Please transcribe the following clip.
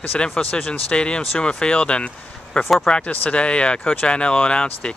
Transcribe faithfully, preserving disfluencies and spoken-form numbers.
It's at InfoCision Stadium, Summa Field, and before practice today, uh, Coach Ianniello announced the